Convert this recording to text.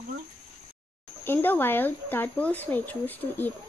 In the wild, tadpoles may choose to eat